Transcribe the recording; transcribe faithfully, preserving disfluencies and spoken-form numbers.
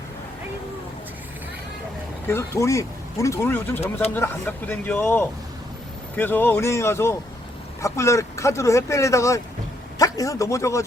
아이고. 그래서 돈이, 우린 돈을 요즘 젊은 사람들은 안 갖고 댕겨. 그래서 은행에 가서 바꿀라 카드로 해 빼려다가 탁 해서 넘어져가지고.